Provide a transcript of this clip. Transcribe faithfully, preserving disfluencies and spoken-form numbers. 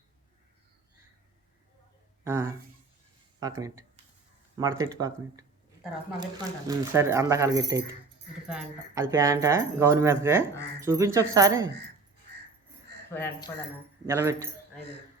ఆ, పక్కనెట్టు, మడతెట్టు పక్కనెట్టు. తర్వాత మళ్ళీ పెట్టుకుంటాను. ఉమ్, సరే, అందకాలు గట్టి అయితే. ఇది ప్యాంట్. అది ప్యాంటా? గౌన్ మీదకి చూపించు ఒకసారి. ప్యాంట్ కూడా. నిలబెట్టు. ఐదు.